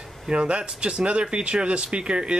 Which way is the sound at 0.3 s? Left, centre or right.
Right.